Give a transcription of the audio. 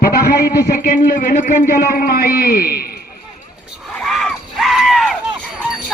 15 సెకండ్లు వెనుకంజలో ఉన్నాయి.